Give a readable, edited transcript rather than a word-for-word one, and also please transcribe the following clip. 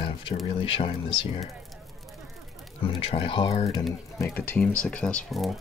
Have to really shine this year. I'm going to try hard and make the team successful.